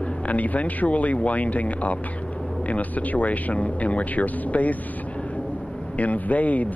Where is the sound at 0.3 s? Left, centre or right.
Left.